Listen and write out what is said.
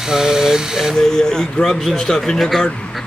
And they eat grubs and stuff in your garden.